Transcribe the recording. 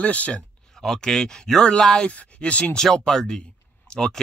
Listen, okay, your life is in jeopardy, okay?